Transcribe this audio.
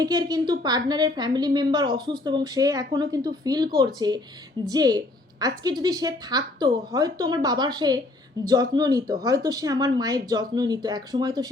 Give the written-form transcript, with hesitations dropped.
অনেকের কিন্তু পার্টনারের ফ্যামিলি মেম্বার অসুস্থ এবং সে এখনও কিন্তু ফিল করছে যে আজকে যদি সে থাকতো হয়তো আমার বাবার সে যত্ন নিত, হয়তো সে আমার মায়ের যত্ন নিত, একসময় তো সে।